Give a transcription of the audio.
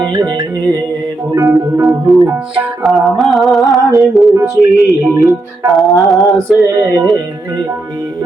বন্ধু আমার মুর্শিদ আছে।